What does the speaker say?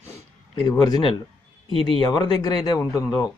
ఇది ఒరిజినల్. ఇది ఎవరి దగ్గర అయితే ఉంటుందో.